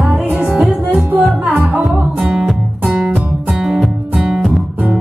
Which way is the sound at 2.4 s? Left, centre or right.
Right.